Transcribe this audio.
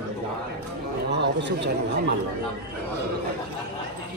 เอาไปซุบใส่น้ำมัน